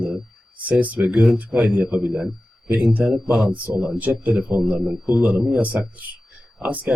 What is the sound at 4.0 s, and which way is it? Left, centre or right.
Speech, right.